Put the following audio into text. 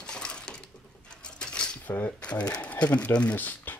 If I haven't done this